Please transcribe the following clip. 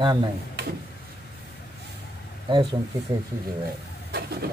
Amén. Es un chique.